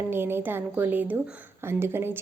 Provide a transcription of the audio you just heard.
నేనైతే అనుకోలేదు. అందుకని.